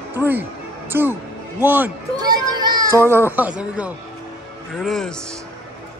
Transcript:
3, 2, 1. Toys R Us. Toys R Us. There we go. There it is.